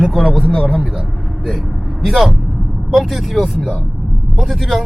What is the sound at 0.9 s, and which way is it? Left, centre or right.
Vehicle, centre.